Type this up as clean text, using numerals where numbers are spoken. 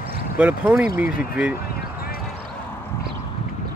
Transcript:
But a Pony music video.